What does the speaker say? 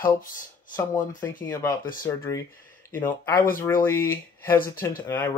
Helps someone thinking about this surgery. You know, I was really hesitant and I